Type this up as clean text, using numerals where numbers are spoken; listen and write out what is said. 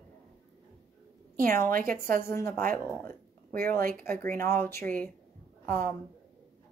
You know, like it says in the Bible, we are like a green olive tree.